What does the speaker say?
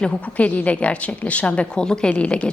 Hukuk eliyle gerçekleşen ve kolluk eliyle